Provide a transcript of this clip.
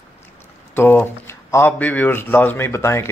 तो आप भी व्यूअर्स लाजमी बताएं कि।